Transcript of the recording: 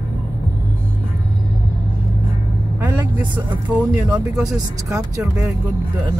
I like this phone, because it's capture very good.